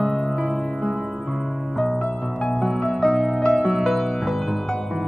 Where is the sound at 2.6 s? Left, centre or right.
Centre.